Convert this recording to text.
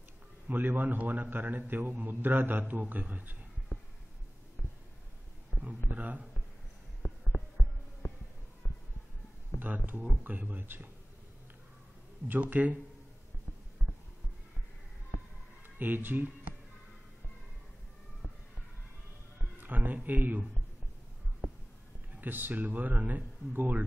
મૂલ્યવાન હોવાના કારણે તેઓ મુદ્રા ધાતુઓ કહેવાય છે. મુદ્રા ધાતુઓ કહેવાય છે. જો કે એજી અને એયુ, કે સિલ્વર અને ગોલ્ડ.